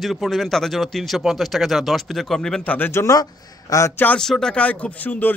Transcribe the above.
উপর নেবেন তাদের জন্য 350 টাকা, যারা 10 পিসের কম নেবেন তাদের জন্য 400 টাকায় খুব সুন্দর।